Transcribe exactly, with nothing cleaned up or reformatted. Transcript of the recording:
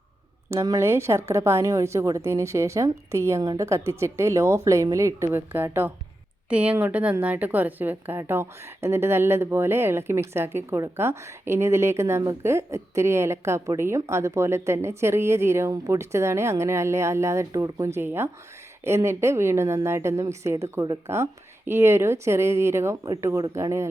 നമ്മൾ ശർക്കര പാനി ഒഴിച്ച് കൊടുത്തതിന് ശേഷം തീ അങ്ങോട്ട് കത്തിച്ചിട്ട് ലോ ഫ്ലെയിമിൽ ഇട്ട് വെക്കുക കേട്ടോ. തീ അങ്ങോട്ട് നന്നായിട്ട് കുറച്ച് വെക്കുക കേട്ടോ. എന്നിട്ട് നല്ലതുപോലെ ഇളക്കി മിക്സാക്കി കൊടുക്കുക. ഇനി ഇതിലേക്ക് നമുക്ക് ഇത്തിരി ഏലക്കാപ്പൊടിയും അതുപോലെ തന്നെ ചെറിയ ജീരകവും പൊടിച്ചതാണെങ്കിൽ അങ്ങനെ അല്ലേ അല്ലാതെ ഇട്ട് കൊടുക്കുകയും ചെയ്യാം. എന്നിട്ട് വീണ്ടും നന്നായിട്ടൊന്ന് മിക്സ് ചെയ്ത് കൊടുക്കാം. ഈ ഒരു ചെറിയ ജീരകം ഇട്ട് കൊടുക്കുകയാണെങ്കിൽ.